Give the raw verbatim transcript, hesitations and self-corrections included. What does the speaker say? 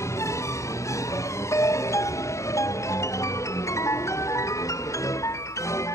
(no speech)